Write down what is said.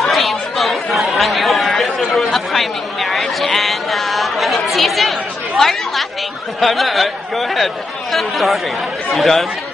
To you both on your upcoming marriage, and I hope to see you soon. Why are you laughing? I'm not. Go ahead. Keep talking. You done?